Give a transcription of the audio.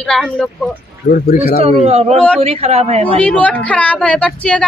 रहा हम लोग को। रोड पूरी खराब हुई। रोड पूरी खराब है। पूरी रोड खराब है, बच्चे।